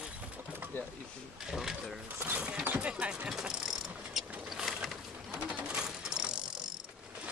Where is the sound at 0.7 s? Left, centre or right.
Left.